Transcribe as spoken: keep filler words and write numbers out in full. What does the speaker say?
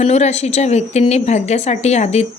धनुराशीच्या व्यक्तींनी भाग्यासाठी आदित्य.